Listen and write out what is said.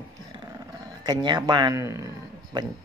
កញ្ញាបាន